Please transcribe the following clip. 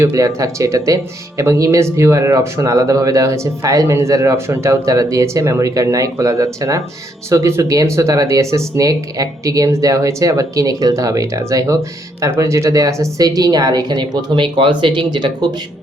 Player থাকছে এটাতে, এবং ইমেজ ভিউয়ারের অপশন আলাদাভাবে দেওয়া হয়েছে। ফাইল ম্যানেজারের অপশনটাও তারা দিয়েছে, মেমোরি কার্ড নাই, খোলা যাচ্ছে না। সো কিছু গেমসও তারা দিয়েছে, স্নেক একটি গেমস দেওয়া হয়েছে, আবার কিনে খেলতে হবে এটা। যাই হোক, তারপরে যেটা দেওয়া আছে সেটিং, আর এখানে প্রথমেই কল সেটিং, যেটা খুব